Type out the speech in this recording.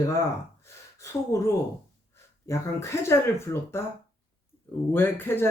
제가 속으로 약간 쾌재를 불렀다? 왜 쾌재?